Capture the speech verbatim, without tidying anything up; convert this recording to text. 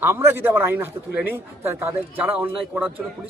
আমরা যদি আবার আইন হাতে তুলে নিই, তাহলে তাদের যারা অন্যায় করার জন্য পুলিশ।